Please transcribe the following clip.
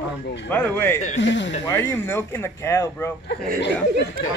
By the way, why are you milking the cow, bro? There you go.